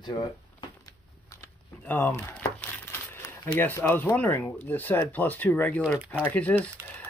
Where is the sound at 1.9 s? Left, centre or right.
Left.